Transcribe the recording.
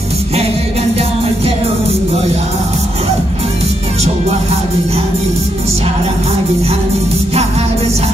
애간장을 태우는 거야. 좋아하긴 하니 사랑하긴 하니 다른.